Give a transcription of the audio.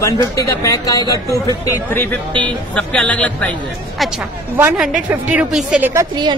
150 का पैक आएगा, 250, 350, सबके अलग अलग प्राइस है। अच्छा, 150 रुपीज से लेकर 300।